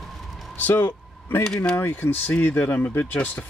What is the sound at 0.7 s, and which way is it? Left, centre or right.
Speech, left.